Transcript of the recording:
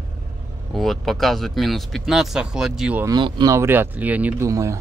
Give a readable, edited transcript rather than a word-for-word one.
Вот, показывает минус 15, охладило, но навряд ли, я не думаю.